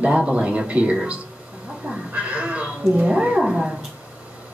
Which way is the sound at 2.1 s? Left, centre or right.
Right.